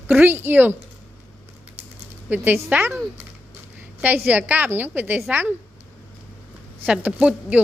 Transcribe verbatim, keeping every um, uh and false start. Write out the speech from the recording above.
กริอยู่ เป็นแต่ซัง ใส่เสื้อกล้ามยังเป็นแต่ซัง สัตว์ปุดอยู่.